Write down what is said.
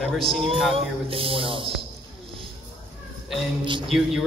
Never seen you happier with anyone else. And you